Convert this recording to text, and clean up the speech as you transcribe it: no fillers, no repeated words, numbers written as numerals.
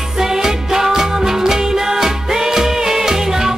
Say it gonna mean a thing.